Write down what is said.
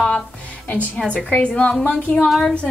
Top, and she has her crazy long monkey arms.